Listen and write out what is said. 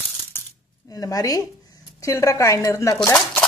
இந்த மாதிரி சில்லற காயின் இருந்தால் கூட.